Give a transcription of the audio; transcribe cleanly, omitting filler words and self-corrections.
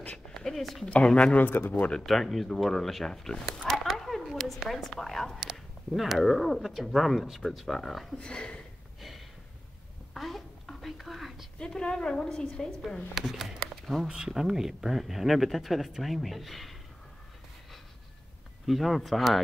It is contagious. Oh, Manuel's got the water. Don't use the water unless you have to. I heard water spreads fire. No, that's rum that spreads fire. Oh my god. Flip it over, I want to see his face burn. Okay. Oh shit, I'm going to get burnt now. No, but that's where the flame is. He's on fire.